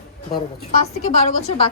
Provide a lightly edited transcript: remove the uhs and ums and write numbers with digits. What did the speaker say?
12 বছর। 5 থেকে 12 বছর।